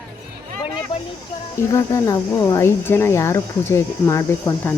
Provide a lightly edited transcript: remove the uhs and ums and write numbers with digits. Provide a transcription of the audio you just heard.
ಇವಾಗ ನಾವು 5 ಜನ ಯಾರು ಪೂಜೆ ಮಾಡಬೇಕು ಅಂತ.